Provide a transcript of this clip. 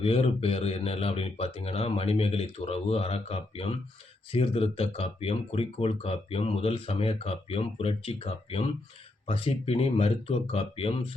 வேறு பேர் என்னெல்லாம் அப்படின்னு பார்த்தீங்கன்னா, மணிமேகலை துறவு, அறக்காப்பியம், சீர்திருத்த காப்பியம், குறிக்கோள் காப்பியம், முதல் சமய காப்பியம், புரட்சி காப்பியம், பசிப்பினி மருத்துவ காப்பியம்,